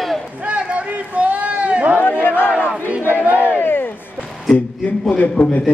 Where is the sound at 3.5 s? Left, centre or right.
Left.